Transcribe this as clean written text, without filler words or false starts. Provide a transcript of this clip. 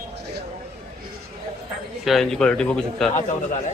शेळ्यांची क्वालिटी बघू शकता.